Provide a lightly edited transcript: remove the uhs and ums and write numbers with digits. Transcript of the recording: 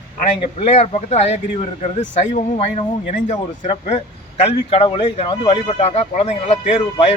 ஆனால் இங்கே பிள்ளையார் பக்கத்தில் ஹயக்ரீவர் இருக்கிறது சைவமும் வைணவமும் இணைஞ்ச ஒரு சிறப்பு. கல்வி கடவுள். இதை வந்து வழிபட்டாக்கா குழந்தைங்க நல்லா தேர்வு பயம்.